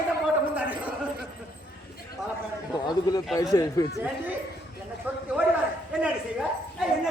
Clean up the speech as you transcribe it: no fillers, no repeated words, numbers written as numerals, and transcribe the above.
போட்ட முந்தானே. அதுக்குள்ள பைசா போயிடுச்சு. ஏண்டி, என்ன சொல்லி ஓடி வர, என்ன செய்வ? என்ன?